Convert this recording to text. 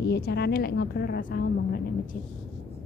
Ya carane lek ngobrol rasah ngomong lek nek masjid.